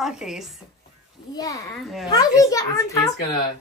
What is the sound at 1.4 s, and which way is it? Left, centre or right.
A child's voice, centre.